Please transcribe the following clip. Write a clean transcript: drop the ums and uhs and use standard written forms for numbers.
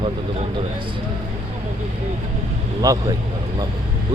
আপাতত বন্ধ রয়েছে। আল্লাহু আকবার, আল্লাহু।